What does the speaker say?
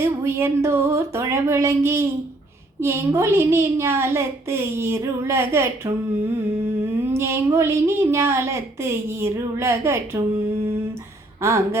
உயர்ந்தோர் தொழவிளங்கி எங்கொலி நீர் ஞாலத்து இருளகற்றும், எங்கொலி நீர் ஞாலத்து இருளகற்றும். ஆங்க.